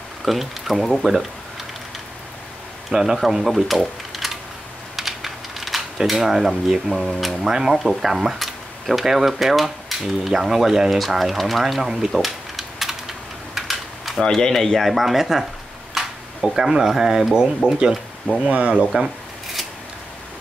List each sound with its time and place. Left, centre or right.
0.2 s speech: centre
2.9 s speech: centre
4.9 s typing: centre
5.9 s speech: centre
11.7 s a sound: centre
13.6 s typing: centre
14.2 s speech: centre
14.9 s speech: centre
15.9 s a sound: centre
16.7 s speech: centre
18.5 s speech: right